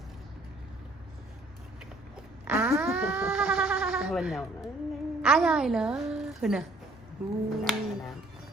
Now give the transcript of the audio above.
มันเหนียว อร่อยเหรอคุณน่ะ น้ำ